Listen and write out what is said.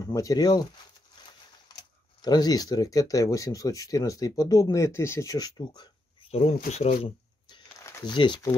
Материал. Транзисторы КТ-814 и подобные, 1000 штук. В сторонку сразу. Здесь.